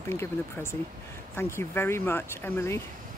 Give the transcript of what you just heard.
Been given a prezzie. Thank you very much, Emily.